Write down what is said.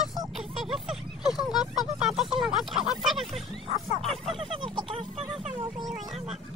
ガサガサ。ガサガサ、私もガサガサ。ガサガサガサガサってガサガサもう冬はやだ。